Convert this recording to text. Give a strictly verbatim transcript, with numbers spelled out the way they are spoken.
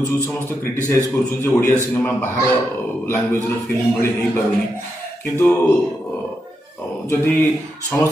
ସମସ୍ତେ କ୍ରିଟିସାଇଜ କରୁଛନ୍ତି ଯେ ଓଡ଼ିଆ ସିନେମା ବାହାର ଲାଙ୍ଗୁଏଜର ଫିଲ୍ମ ଭଳି ହେଇପାରୁନି, କିନ୍ତୁ ଯଦି ସମସ୍ତେ।